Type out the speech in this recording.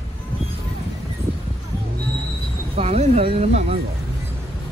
三轮车就是慢慢搞。